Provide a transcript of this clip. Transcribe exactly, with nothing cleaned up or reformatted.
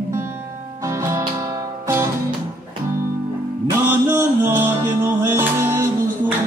No, no, knocking on heaven's door.